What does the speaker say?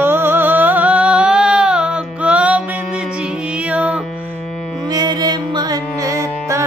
گوبند جیو میرے من۔